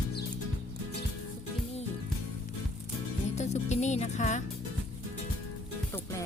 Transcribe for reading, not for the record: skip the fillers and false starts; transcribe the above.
ซุกินี่ อันนี้ต้นซุกินี่นะคะ ตกแล้ว